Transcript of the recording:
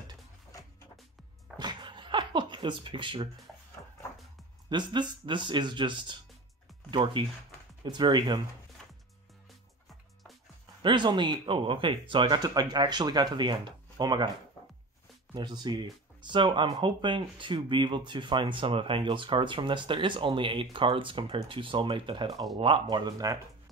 I like this picture. This is just dorky. It's very him. There's only... Oh, okay. So I actually got to the end. Oh my god. There's the CD. So I'm hoping to be able to find some of Hangyul's cards from this. There is only 8 cards compared to Soulmate that had a lot more than that.